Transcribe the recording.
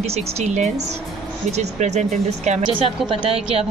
60 lens which is present in this camera. जैसे आपको पता है कि अब